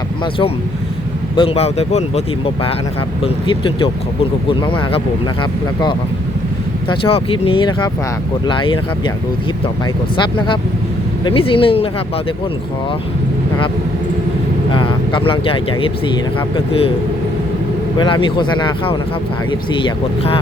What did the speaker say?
มาชม เบิงเบาแต่พ่นบทิมบปะนะครับเบิงคลิปจนจบขอบคุณขอบคุณมากๆครับผมนะครับ แล้วก็ ถ้าชอบคลิปนี้นะครับ ฝากกดไลค์นะครับ อยากดูคลิปต่อไปกด sub นะครับ แต่มีสิ่งหนึ่งนะครับเบาแต่พ่นขอนะครับ กำลังใจจาก FC นะครับก็คือ เวลามีโฆษณาเข้านะครับ ฝาก FC อย่ากดข้าม